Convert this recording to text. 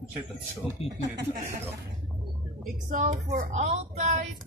Zit dat zo? Zit dat zo? Ik zal voor altijd.